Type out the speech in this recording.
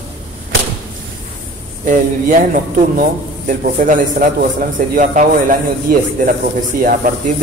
El viaje nocturno del profeta alayhi salatu wasalam se dio a cabo el año 10 de la profecía, a partir